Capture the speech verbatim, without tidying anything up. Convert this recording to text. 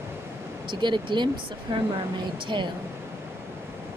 to get a glimpse of her mermaid tail.